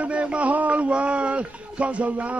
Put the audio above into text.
Make my whole world comes around.